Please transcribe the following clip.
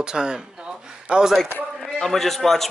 Time. No. I was like, I'm gonna just watch.